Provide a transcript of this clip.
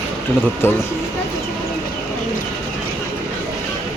ট্রেনে ধরতে হবে।